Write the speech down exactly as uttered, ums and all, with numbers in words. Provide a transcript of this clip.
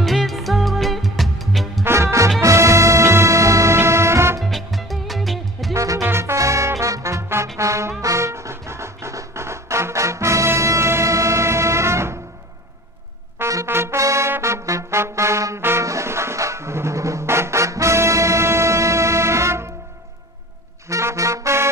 It soberly, honey, baby, do it.